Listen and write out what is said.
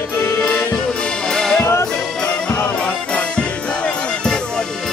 A druga mała ptaszyna.